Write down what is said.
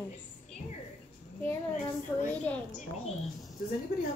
Yeah, I'm bleeding. Oh. Does anybody have